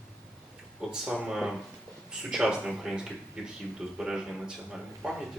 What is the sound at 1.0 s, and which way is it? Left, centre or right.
Speech, centre.